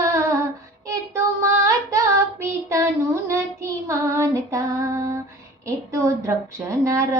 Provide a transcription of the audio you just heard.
એ તો માતા પિતાનું નથી માનતા, એ તો દ્રક્ષના.